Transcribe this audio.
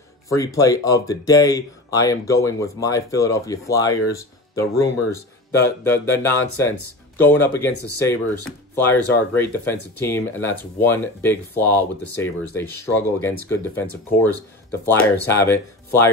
Free play of the day. I am going with my Philadelphia Flyers. The rumors, the nonsense going up against the Sabres. Flyers are a great defensive team, and that's one big flaw with the Sabres. They struggle against good defensive cores. The Flyers have it. Flyers.